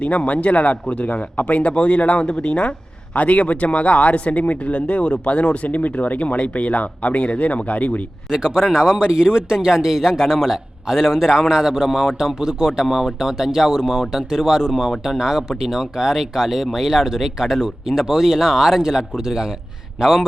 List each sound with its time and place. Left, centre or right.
0.0 s speech: left
8.3 s speech: centre
10.2 s a man's voice: centre
10.8 s a man's voice: centre
12.4 s speech: centre
14.7 s a man's voice: centre
15.2 s speech: centre
18.8 s speech: centre
20.0 s a man's voice: centre